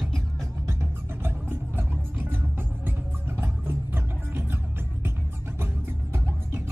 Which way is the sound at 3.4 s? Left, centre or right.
Right.